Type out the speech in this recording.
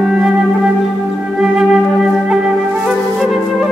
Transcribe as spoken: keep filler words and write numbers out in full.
(no speech)